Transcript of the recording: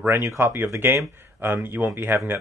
Brand new copy of the game, you won't be having that.